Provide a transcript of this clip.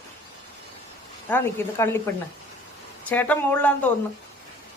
ആ നിൽക്കുന്നു കള്ളിപ്പെണ്ണ്. ചേട്ടൻ മുകളിലാന്ന് തോന്നുന്നു.